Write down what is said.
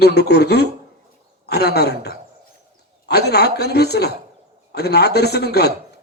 ఉండకూడదు అని అన్నారంట. అది నాకు కనిపించలా, అది నా దర్శనం కాదు.